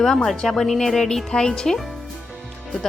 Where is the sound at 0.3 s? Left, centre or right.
Centre.